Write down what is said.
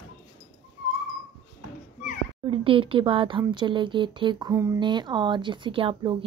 थोड़ी देर के बाद हम चले गए थे घूमने और जैसे कि आप लोग।